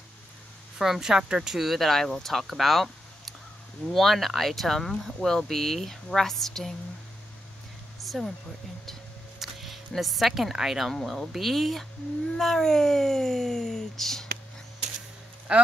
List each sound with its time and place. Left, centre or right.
0.7 s speech: centre
8.0 s a sound: centre
9.4 s speech: centre
10.9 s speech: centre
15.5 s speech: right